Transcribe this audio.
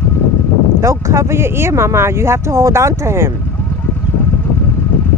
Don't cover your ear, Mama. You have to hold on to him.